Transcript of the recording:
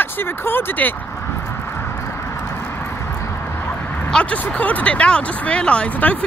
Actually recorded it. I've just recorded it now. I just realised. I don't think.